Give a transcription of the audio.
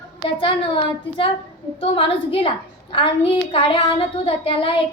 त्याचा तिचा तो माणूस गेला आणि काड्या आणत होता. त्याला एक.